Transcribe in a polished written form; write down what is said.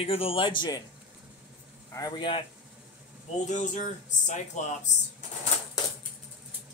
Bigger the Legend. Alright, we got Bulldozer, Cyclops.